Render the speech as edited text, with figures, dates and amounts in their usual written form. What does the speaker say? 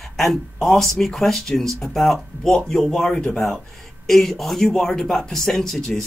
And ask me questions about what you're worried about. Are you worried about percentages?